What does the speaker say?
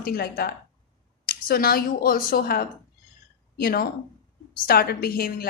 Like that. So now you also have, started behaving.